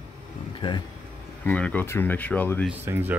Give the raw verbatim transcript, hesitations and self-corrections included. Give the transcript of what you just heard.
Okay, I'm gonna go through and make sure all of these things are.